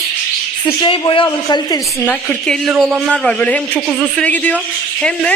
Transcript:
Sprey boya alın kalitelisinden. 40-50 lira olanlar var. Böyle hem çok uzun süre gidiyor hem de.